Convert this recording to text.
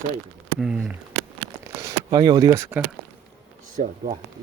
왕이 어디 갔을까? 있어, 놔.